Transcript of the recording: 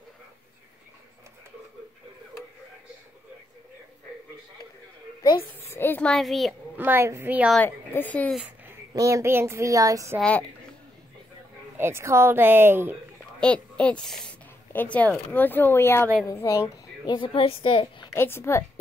This is my VR. This is me and Ben's VR set. It's called a, it's a virtual reality thing. You're supposed to, it's supposed.